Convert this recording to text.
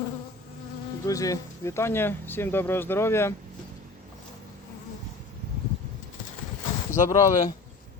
Друзі, вітання, всім доброго здоров'я. Забрали.